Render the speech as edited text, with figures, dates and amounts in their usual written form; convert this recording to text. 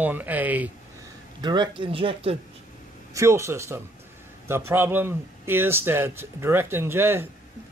On a direct injected fuel system. The problem is that direct